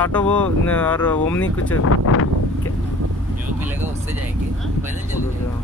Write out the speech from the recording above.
Auto वो और omni कुछ जो मिलेगा उससे जाएंगे, पैदल चलेंगे।